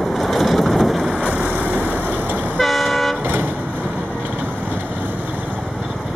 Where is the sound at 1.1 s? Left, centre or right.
Right.